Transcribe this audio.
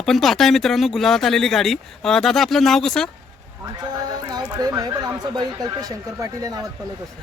आपण पाहताय मित्रांनो, गुलालात आलेली गाडी. दादा, आपलं नाव कसं? आमचं नाव प्रेम आहे, पण आमचं बैल कल्पेश शंकर पाटील या नावात पलत असतो.